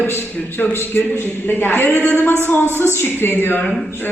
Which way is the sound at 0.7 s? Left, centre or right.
Left.